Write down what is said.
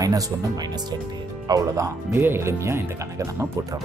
-1 -2. அவ்வளோதான். மிக எளிமையாக இந்த கணக்கை நம்ம போட்டுடலாம்.